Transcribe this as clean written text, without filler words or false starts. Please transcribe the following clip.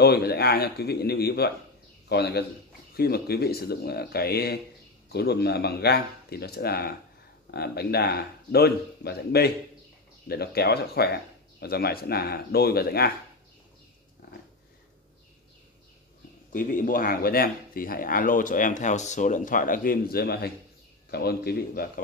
Đôi và rãnh A nha, quý vị lưu ý vậy. Còn là khi mà quý vị sử dụng cái cối đột mà bằng gang thì nó sẽ là bánh đà đơn và rãnh B để nó kéo sẽ khỏe, và dòng này sẽ là đôi và rãnh A. Quý vị mua hàng với em thì hãy alo cho em theo số điện thoại đã ghi dưới màn hình. Cảm ơn quý vị và các bạn.